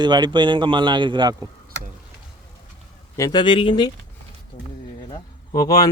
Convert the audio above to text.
ఇది పడిపోయినాక మళ్ళీ నా దగ్గరికి రాకు. ఎంత తిరిగింది? 9,000. 100.